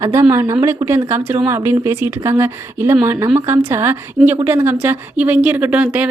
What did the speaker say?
அதாம்மா நம்மளே கூட்டியாந்து காமிச்சிருவோமா அப்படின்னு பேசிக்கிட்டு இருக்காங்க. இல்லைம்மா நம்ம காமிச்சா இங்கே கூட்டியாந்து காமிச்சா இவ இங்கே இருக்கட்டும், தேவை.